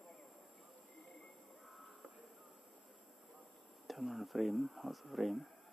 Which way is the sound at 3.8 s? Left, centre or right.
Centre.